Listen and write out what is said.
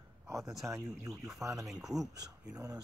Oftentimes you find them in groups, you know what I'm